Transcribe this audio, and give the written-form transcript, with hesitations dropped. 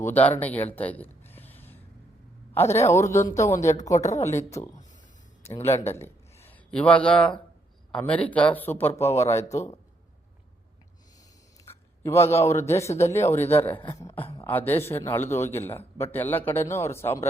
ಉದಾಹರಣೆಗೆ ಹೇಳ್ತಾ ಇದ್ದೀನಿ. ಆದರೆ ಅವ್ರದ್ದಂಥ ಒಂದು ಹೆಡ್ ಕ್ವಾರ್ಟರ್ ಅಲ್ಲಿತ್ತು ಇಂಗ್ಲೆಂಡಲ್ಲಿ. ಇವಾಗ America super power ಆಯಿತು. ಇವಾಗ ಅವರ ದೇಶದಲ್ಲಿ ಅವರಿದ್ದಾರೆ. ಆ ದೇಶ ಏನು ಅಳಿದು ಹೋಗಿಲ್ಲ. ಬಟ್ ಎಲ್ಲ ಕಡೆನೂ ಅವ್ರ ಸಾಮ್ರಾಜ್ಯ.